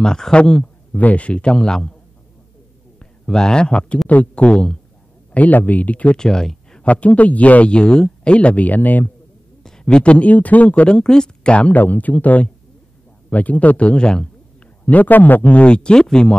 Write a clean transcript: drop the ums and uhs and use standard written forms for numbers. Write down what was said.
Mà không về sự trong lòng. Vả hoặc chúng tôi cuồng, ấy là vì Đức Chúa Trời, hoặc chúng tôi dè dữ, ấy là vì anh em. Vì tình yêu thương của Đấng Christ cảm động chúng tôi. Và chúng tôi tưởng rằng nếu có một người chết vì mọi